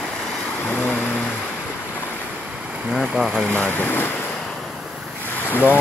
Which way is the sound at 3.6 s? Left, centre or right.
Left.